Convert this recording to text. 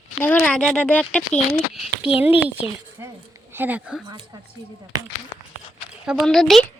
দেখো রাজা দাদু একটা পেন পেন দিয়েছে। হ্যাঁ দেখো। মাছ কাটছি, এই যে দেখো। বন্ধ দি।